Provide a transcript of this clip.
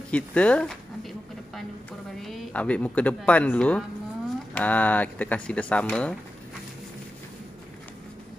Kita ambil muka depan, ukur balik. Ambil muka depan dulu. Kita kasih dia sama.